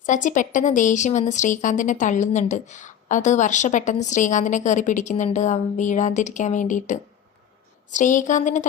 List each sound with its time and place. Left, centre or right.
0.0 s a woman's voice: left